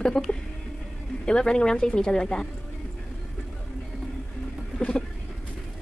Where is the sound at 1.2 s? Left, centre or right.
Centre.